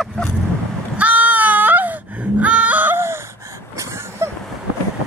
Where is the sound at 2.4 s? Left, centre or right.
Right.